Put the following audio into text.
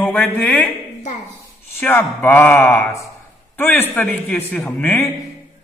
हो गए थे? 10। शाबाश। तो इस तरीके से हमने।